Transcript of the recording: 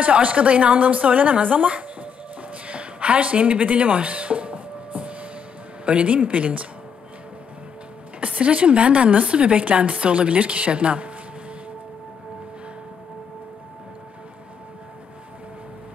Aşka da inandığım söylenemez ama her şeyin bir bedeli var. Öyle değil mi Pelin'ciğim? Siraç'ın benden nasıl bir beklentisi olabilir ki Şebnem?